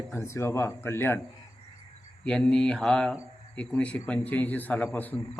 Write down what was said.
फणसीबाबा कल्याण यांनी हा 1985 सालापासून.